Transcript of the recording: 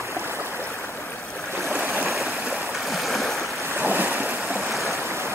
(no speech)